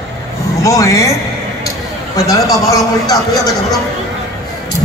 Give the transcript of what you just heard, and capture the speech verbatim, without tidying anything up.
¿Cómo es? Pues dale, papá, hablamos ahorita, cuídate, cabrón.